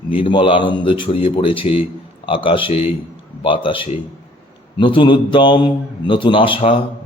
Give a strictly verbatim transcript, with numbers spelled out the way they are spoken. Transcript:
নির্মল আনন্দ ছড়িয়ে পড়েছে আকাশে বাতাসে। নতুন উদ্যম, নতুন আশা।